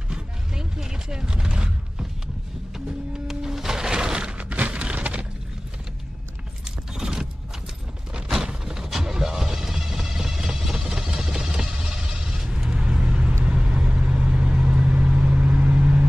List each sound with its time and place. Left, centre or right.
0.1 s music: centre
3.3 s music: centre
4.4 s a sound: right
6.9 s keys jangling: centre
8.5 s vehicle: centre
12.6 s vehicle: right